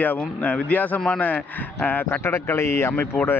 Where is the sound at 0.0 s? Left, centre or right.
Left.